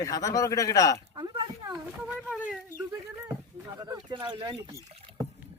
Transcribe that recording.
সাঁতার পারো কেটা কেটা? আমি পারি না, সবাই পারে, ডুবে গেলে। উঠছে না নাকি?